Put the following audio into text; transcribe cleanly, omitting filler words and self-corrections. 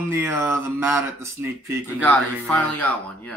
The mat at the sneak peek. You got it. You finally got one. Yeah.